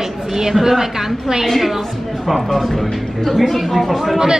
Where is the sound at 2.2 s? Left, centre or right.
Centre.